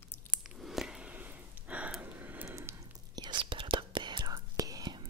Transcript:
Io spero davvero che.